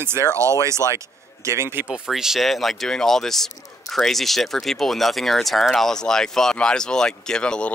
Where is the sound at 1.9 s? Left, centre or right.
Centre.